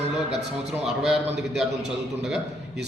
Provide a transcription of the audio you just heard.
గత సంవత్సరం 66 మంది విద్యార్థులు చదువుతుండగా ఈ